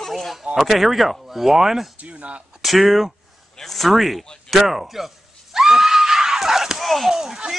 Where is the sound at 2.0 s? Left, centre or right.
Right.